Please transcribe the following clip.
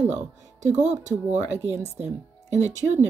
To go up to war against them. And the children